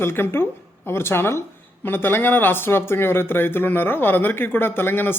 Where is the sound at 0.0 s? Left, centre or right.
Left.